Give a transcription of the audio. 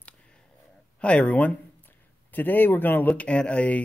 Hi everyone. Today we're going to look at a